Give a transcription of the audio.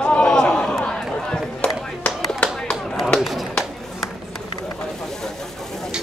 Post.